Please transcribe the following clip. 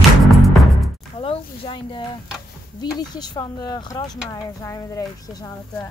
Hallo, we zijn de wieletjes van de grasmaaier zijn we er eventjes aan het